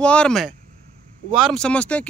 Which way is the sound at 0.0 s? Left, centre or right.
Centre.